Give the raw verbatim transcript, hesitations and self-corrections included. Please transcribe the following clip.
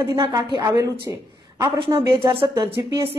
નદીના કાંઠે આવેલું છે? આ પ્રશ્ન બે હજાર સત્તર જીપીએસસી.